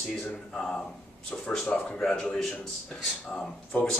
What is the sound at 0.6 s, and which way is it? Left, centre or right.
A man's voice, centre.